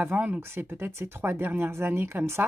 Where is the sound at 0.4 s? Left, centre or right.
Right.